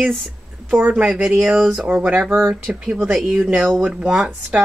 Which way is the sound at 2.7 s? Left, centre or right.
Centre.